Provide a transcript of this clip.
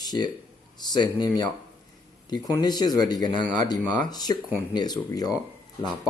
8 10နှစ်မြောက်ဒီ9နှစ်8ဆိုတဲ့ဒီဂဏန်းကဒီမှာ8ခွန်2ဆိုပြီးတော့လာပ